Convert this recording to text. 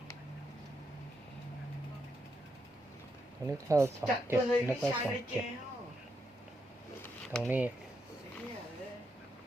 ตรงนี้เข้า27แล้วก็27ตรงนี้